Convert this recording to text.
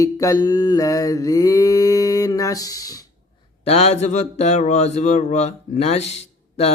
কাল্লাযীনা তা জবর তা র জবর র নাশ।